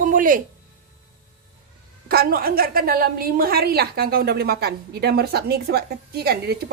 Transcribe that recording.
Pun boleh. Kak Noh anggarkan dalam 5 hari lah kawan-kawan dah boleh makan. Dia dah meresap ni sebab kecil kan, dia cepat.